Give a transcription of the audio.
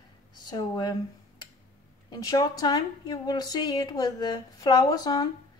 So in short time you will see it with the flowers on.